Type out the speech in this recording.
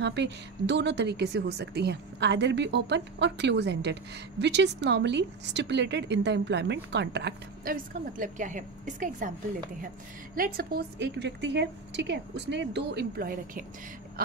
यहाँ पे दोनों तरीके से हो सकती हैं, आइदर भी ओपन और close ended, which is normally stipulated in the employment contract. अब इसका मतलब क्या है, इसका एग्जाम्पल लेते हैं। Let suppose एक व्यक्ति है, ठीक है, उसने दो एम्प्लॉय रखे।